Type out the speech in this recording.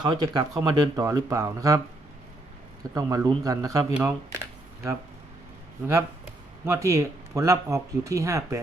เขาจะกลับเข้ามาเดินต่อหรือเปล่านะครับ ก็ต้องมาลุ้นกันนะครับพี่น้อง นะครับ งวดที่ผลลัพธ์ออกอยู่ที่